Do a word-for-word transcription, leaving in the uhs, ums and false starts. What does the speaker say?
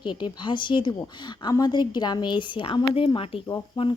কেটে ভাসিয়ে দেবো। আমাদের গ্রামে এসে আমাদের মাটিকে অপমান।